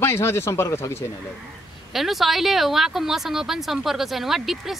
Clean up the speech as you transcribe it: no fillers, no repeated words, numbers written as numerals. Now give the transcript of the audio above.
तपाईँसँग चाहिँ सम्पर्क छ कि छैन अहिले? हेर्नुहोस्, अहिले उहाँको मसँग पनि सम्पर्क छैन। उहाँ डिप्रेस।